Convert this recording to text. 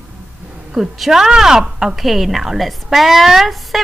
Good job. Okay, now let's spell 7.